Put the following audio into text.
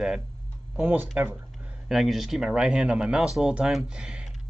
That almost ever. And I can just keep my right hand on my mouse the whole time.